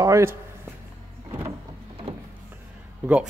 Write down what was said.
We've got